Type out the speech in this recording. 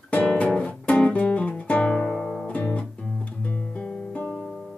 (no speech)